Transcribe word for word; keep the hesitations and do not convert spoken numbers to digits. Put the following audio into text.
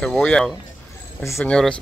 Cebolla. Ese señor es.